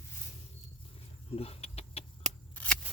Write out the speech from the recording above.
ดู